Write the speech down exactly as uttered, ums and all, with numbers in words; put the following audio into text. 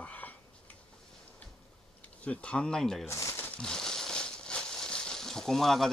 それ足んないんだけどね。チョコモナカ。